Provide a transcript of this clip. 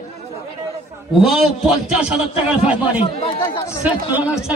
Wow, 50,000 টাকার prize money.